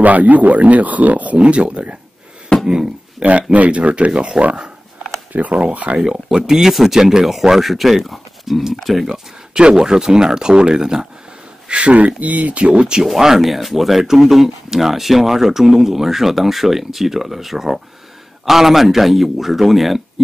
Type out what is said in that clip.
吧？雨果人家喝红酒的人，哎，那个就是这个花儿，这花儿我还有，我第一次见这个花儿是这个，这我是从哪儿偷来的呢？是1992年我在中东啊，新华社中东总分社当摄影记者的时候，阿拉曼战役50周年。